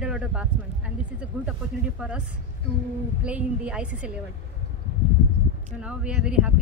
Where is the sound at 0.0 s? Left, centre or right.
Centre.